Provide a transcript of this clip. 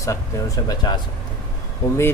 सकते हैं, उसे बचा सकते हैं। उम्मीद।